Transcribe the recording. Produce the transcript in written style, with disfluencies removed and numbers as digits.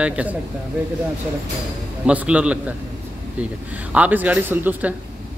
है कैसे? अच्छा लगता है, एकदम अच्छा लगता है। मस्कुलर लगता है। ठीक है, आप इस गाड़ी से संतुष्ट हैं?